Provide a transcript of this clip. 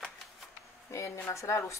ይህን ይመስላል።